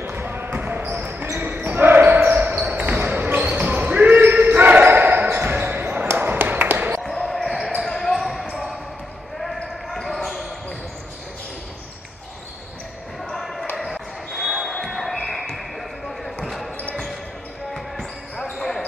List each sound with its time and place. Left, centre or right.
0.1 s basketball bounce: right
7.0 s basketball bounce: centre
9.8 s basketball bounce: centre
13.3 s basketball bounce: centre